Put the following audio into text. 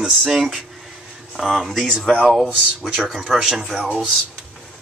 The sink, these valves, which are compression valves.